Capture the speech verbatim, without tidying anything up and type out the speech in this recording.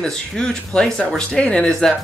This huge place that we're staying in is that